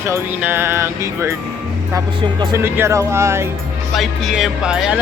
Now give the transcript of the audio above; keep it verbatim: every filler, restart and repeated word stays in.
Showing ng Big Bird. Tapos yung kasunod niya raw ay five P M pa. Eh, alam